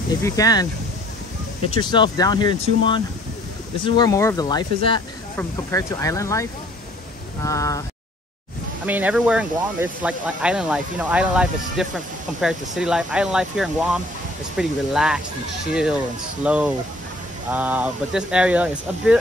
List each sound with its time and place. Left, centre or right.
0.2 s speech: centre
1.7 s speech: centre
7.4 s speech: centre
8.8 s speech: centre